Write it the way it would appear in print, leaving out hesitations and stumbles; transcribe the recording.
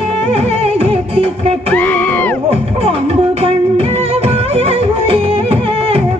ஏத்தி கட்டி வம்பு பண்ண வார.